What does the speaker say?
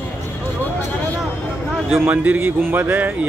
जो मंदिर की गुंबद है।